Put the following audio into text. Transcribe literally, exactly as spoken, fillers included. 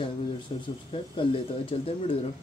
Channel को जरूर subscribe कर लेता हूँ। चलते हैं वीडियो तरफ।